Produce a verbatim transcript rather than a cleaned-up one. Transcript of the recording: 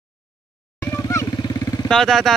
To, to, to.